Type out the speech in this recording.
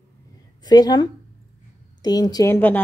फिर हम 3 चेन बना।